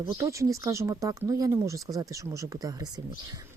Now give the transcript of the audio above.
В оточенні, скажімо так, ну, я не можу сказати, що може бути агресивний.